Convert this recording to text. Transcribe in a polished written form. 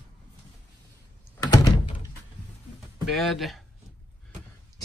Bed.